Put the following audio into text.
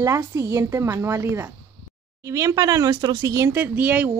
La siguiente manualidad. Y bien, para nuestro siguiente DIY